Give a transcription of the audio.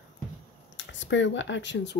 Spirit, what actions